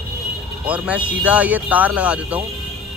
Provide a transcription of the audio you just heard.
और मैं सीधा ये तार लगा देता हूँ।